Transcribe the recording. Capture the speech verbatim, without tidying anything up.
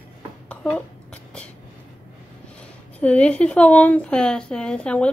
Cooked. So this is for one person, so I'm going to